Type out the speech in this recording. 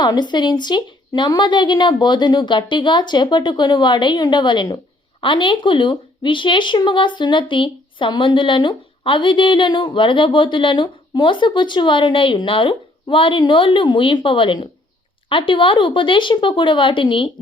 అనుసరించి నమ్మదగిన బోధను గట్టిగా చేపట్టుకొనువాడై ఉండవలెను. అనేకులు విశేషముగా సున్నతి సంబంధులను, అవిధేయులను, వరదబోతులను మోసపుచ్చువారునై ఉన్నారు. వారి నోళ్లు మూయింపవలెను. అటివారు ఉపదేశింపకూడ వాటిని.